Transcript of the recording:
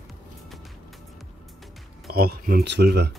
Auch mit dem 12er.